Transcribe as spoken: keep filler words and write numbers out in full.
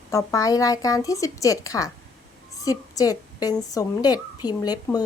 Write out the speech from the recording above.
ต่อไปรายการที่ สิบเจ็ด ค่ะ สิบเจ็ด เป็นสมเด็จพิมพ์เล็บมือ